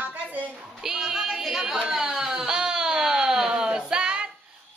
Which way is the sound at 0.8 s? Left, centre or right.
Centre.